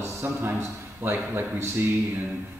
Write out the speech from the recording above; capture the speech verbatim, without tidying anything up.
Sometimes, like, like we see in